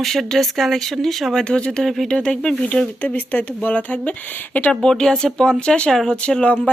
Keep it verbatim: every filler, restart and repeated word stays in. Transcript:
Dress collection নিয়ে সবাই ধৈর্য ধরে ভিডিও দেখবেন, ভিডিওর ভিতরে বিস্তারিত বলা থাকবে। এটার বডি আছে পঞ্চাশ আর হচ্ছে লম্বা।